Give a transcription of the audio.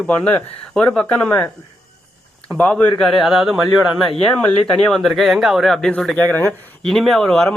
போன ஒரு பக்கம் நம்ம பாபு இருக்காரு, அதாவது மல்லியோட அண்ணன். ஏன் மல்லி தனியா வந்திருக்க, எங்க அவரு அப்படின்னு சொல்லிட்டு கேக்குறாங்க. இனிமே அவர் வர.